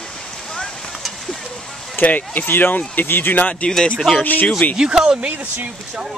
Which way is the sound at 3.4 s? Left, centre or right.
Left.